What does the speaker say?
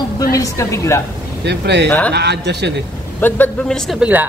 Bumilis ka bigla? Siyempre, na-adjust yun eh. Ba't bumilis ka bigla?